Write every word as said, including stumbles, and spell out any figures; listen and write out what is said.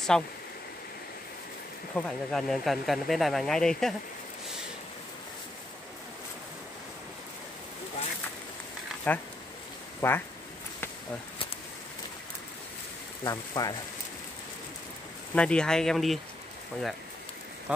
Xong. Không phải gần gần gần gần bên này mà ngay đây. Hả? Quá. Ờ. Làm quả này. Nay đi hai anh em đi mọi người ạ. Có.